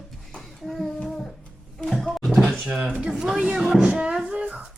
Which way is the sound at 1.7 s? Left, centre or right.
Centre.